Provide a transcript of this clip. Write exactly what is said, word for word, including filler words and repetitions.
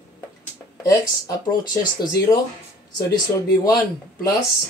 X approaches to zero. So this will be one plus.